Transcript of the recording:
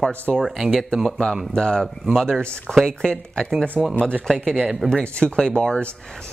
Parts store and get the Mother's Clay Kit. I think that's the one, Mother's Clay Kit. Yeah, it brings two clay bars.